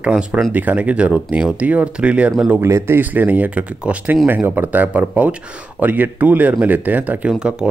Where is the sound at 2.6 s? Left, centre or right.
Right.